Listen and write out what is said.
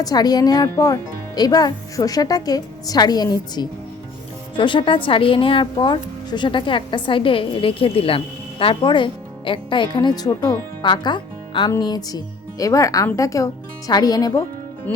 ছাড়িয়ে নেওয়ার পর এবার শসাটাকে ছাড়িয়ে নিচ্ছি। শসাটা ছাড়িয়ে নেওয়ার পর শসাটাকে একটা সাইডে রেখে দিলাম। তারপরে একটা এখানে ছোট পাকা আম নিয়েছি। এবার আমটাকেও ছাড়িয়ে নেব।